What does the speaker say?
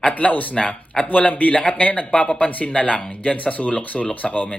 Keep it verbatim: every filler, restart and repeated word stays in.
At laos na at walang bilang at ngayon nagpapapansin na lang dyan sa sulok-sulok sa comment.